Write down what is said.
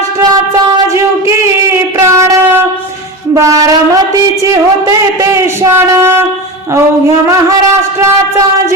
महाराष्ट्राचा जीव की प्राण, बारामतीची होते ते शाण. अवघ्या महाराष्ट्राचा.